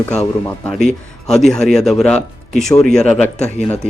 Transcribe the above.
ಅವರು ಮಾತನಾಡಿ, ಹದಿಹರೆಯದವರ ಕಿಶೋರಿಯರ ರಕ್ತಹೀನತೆ.